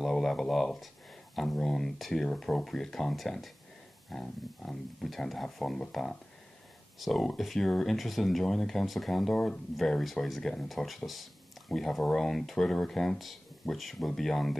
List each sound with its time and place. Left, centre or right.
0.0 s speech: centre